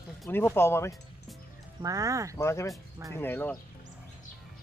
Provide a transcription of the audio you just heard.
วันนี้พ่อเปามาไหม มา มาใช่ไหม มา ที่ไหนแล้วอะ